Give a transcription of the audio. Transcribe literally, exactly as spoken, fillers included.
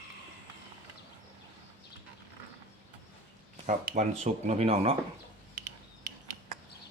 ครับวันศุกร์เนาะพี่น้องเนาะ